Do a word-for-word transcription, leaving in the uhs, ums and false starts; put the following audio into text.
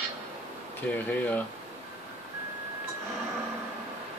Pereira.